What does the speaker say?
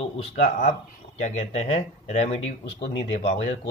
तो उसका आप क्या कहते हैं रेमेडी उसको नहीं दे पाओगे।